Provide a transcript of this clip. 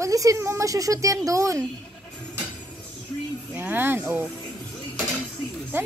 Alisin mo, masushoot yan doon. Yan, oh.